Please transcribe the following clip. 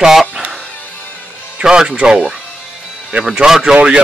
Charge controller. Different charge controller, you got.